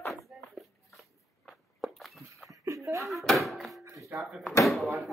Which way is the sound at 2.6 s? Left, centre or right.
Right.